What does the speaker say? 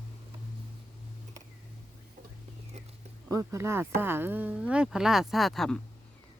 โอ้ยพระราชาเอ้ยพระราชาทำ